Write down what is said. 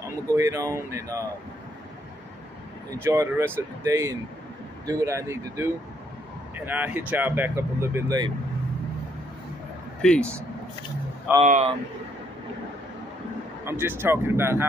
I'm gonna go ahead on and enjoy the rest of the day and do what I need to do. And I'll hit y'all back up a little bit later. Peace. I'm just talking about how.